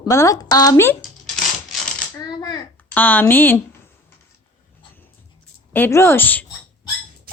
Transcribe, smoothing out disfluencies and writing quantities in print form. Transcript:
Bana bak. Amin. Amin. Ebroş.